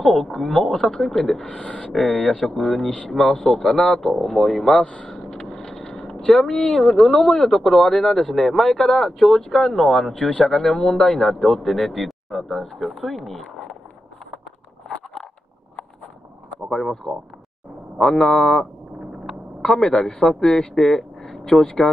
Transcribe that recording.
もうさすがにペンで、夜食にし回そうかなと思います。ちなみに、宇野森のところはあれなんですね、前から長時間の駐車がね、問題になっておってねって言ってたんですけど、ついに、わかりますか？あんなカメラで撮影して長時間。